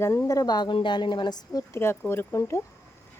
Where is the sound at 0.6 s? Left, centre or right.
Left.